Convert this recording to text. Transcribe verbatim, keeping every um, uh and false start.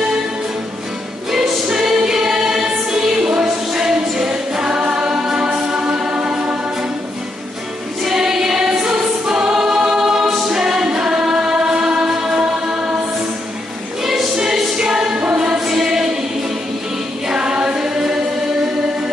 Nieśmy więc miłość wszędzie tam, gdzie Jezus pośle nas. Nieśmy światło nadziei i wiary.